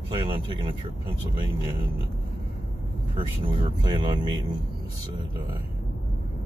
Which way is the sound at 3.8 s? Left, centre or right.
Centre.